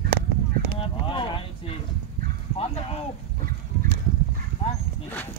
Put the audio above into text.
นะครับพี่โจ้ ถอนตะปู นะ